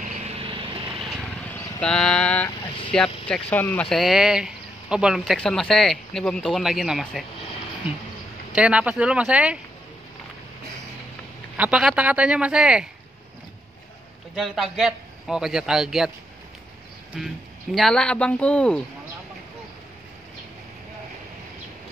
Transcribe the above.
Kita siap cek sound Mas. Oh, belum cek sound Mas. Ini belum turun lagi nah Mas. Cek napas dulu Mas. Apa kata-katanya Mas? Kejar target. Oh, kejar target. Menyala abangku.